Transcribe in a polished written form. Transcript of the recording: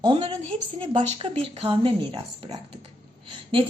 Onların hepsini başka bir kavme miras bıraktık.